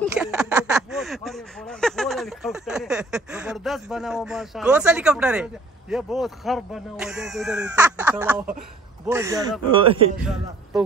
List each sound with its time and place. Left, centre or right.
0.0 s speech: centre